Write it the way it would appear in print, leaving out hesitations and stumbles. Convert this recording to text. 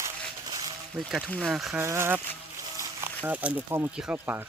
บรรยากาศทุ่งนาครับ ครับอันหลวงพ่อเมื่อกี้เข้าป่า